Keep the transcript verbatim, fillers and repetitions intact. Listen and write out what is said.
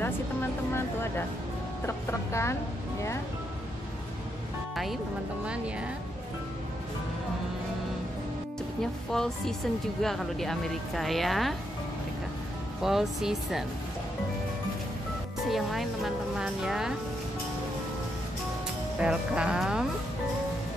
Sih teman-teman, tuh ada truk-trukan ya. Lain teman-teman ya. Hmm, sebutnya fall season juga kalau di Amerika ya. Mereka fall season. Yang lain teman-teman ya. Welcome.